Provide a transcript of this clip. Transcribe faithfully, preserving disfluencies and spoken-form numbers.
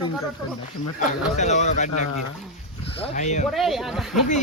મસાલા વાળો કાઢી નાખીએ. હા, એમ. મૂકી.